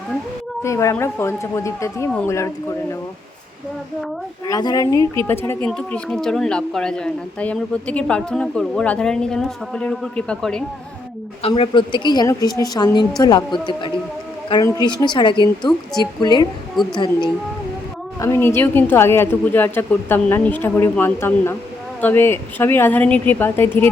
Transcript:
তো এবার আমরা পঞ্চপ্রদীপটা দিয়ে মঙ্গল আরতি করে নেব। রাধারানীর কৃপা ছাড়া কিন্তু কৃষ্ণের চরণ লাভ করা যায় না, তাই আমরা প্রত্যেকে প্রার্থনা করব রাধারানী যেন সকলের উপর কৃপা করেন, আমরা প্রত্যেকেই যেন কৃষ্ণের সান্নিধ্য লাভ করতে পারি, কারণ কৃষ্ণ ছাড়া কিন্তু জীবকুলের উদ্ধার নেই। আমি নিজেও কিন্তু আগে এত পূজা আর্চা করতাম না, নিষ্ঠা করে মানতাম না, তবে সবই রাধারানীর কৃপা, তাই ধীরে।